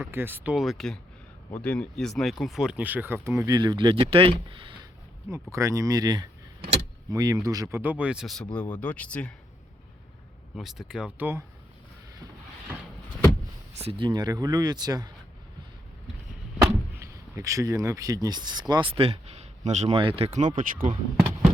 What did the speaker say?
Столики. Один із найкомфортніших автомобілів для дітей. Ну, по крайній мірі, моїм дуже подобається, особливо дочці. Ось таке авто. Сидіння регулюється. Якщо є необхідність скласти, нажимаєте кнопочку.